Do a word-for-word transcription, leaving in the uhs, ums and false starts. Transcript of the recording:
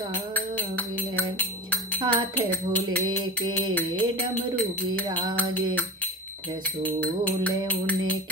गाविले। हाथ भोले के डमरू विराजे, त्रिशूल उनके।